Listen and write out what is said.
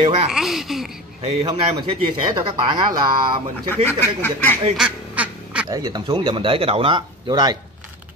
Ha. Thì hôm nay mình sẽ chia sẻ cho các bạn á, là mình sẽ khiến cho cái con vịt nằm yên. Để vịt nằm xuống, giờ mình để cái đầu nó vô đây.